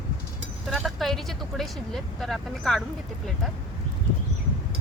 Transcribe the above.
तर आता कैरीचे तुकडे शिजलेत, तर आता मी काढून घेते प्लेटात.